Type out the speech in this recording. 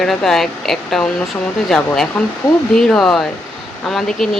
তো একটা অন্য সময়তে যাব, এখন খুব ভিড় হয়। আমাদেরকে নিয়ে।